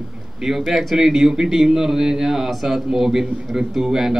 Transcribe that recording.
DOP, actually DOP team എന്ന് പറഞ്ഞു കഴിഞ്ഞാൽ ആസാദ്, മോബിൻ, ഋതു ആൻഡ്.